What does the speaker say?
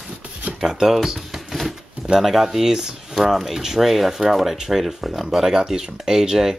Got those. And then I got these from a trade. I forgot what I traded for them, but I got these from AJ.